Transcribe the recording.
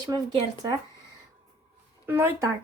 Jesteśmy w gierce. No i tak.